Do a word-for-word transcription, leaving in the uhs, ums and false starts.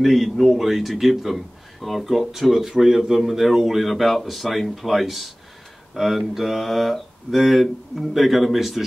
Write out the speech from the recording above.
Need normally to give them. I've got two or three of them and they're all in about the same place, and uh, they're they're going to miss the